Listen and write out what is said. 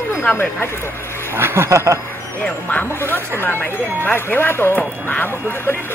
친근감을 가지고. 예, 뭐 아무 그거 없이 막 이런 말 대화도 뭐 아무 그거 꺼릴.